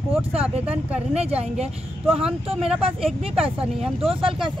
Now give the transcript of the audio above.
Court से आवेदन करने जाएंगे तो हम तो, मेरे पास एक भी पैसा नहीं है, हम 2 साल कैसे।